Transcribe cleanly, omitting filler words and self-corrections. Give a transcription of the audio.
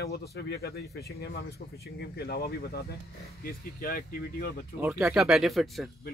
वो तो सिर्फ ये कहते हैं फिशिंग गेम, हम इसको फिशिंग गेम के अलावा भी बताते हैं कि इसकी क्या एक्टिविटी और बच्चों और क्या क्या बेनिफिट्स हैं।